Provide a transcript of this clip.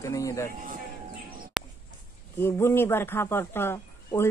नहीं इधर। कि बुन्नी बरखा पड़ता। ओही।